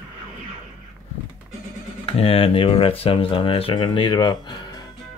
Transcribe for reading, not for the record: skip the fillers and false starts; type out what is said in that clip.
Yeah, and the other red 7's down there, so I'm going to need about